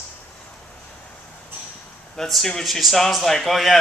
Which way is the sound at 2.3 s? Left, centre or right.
Centre.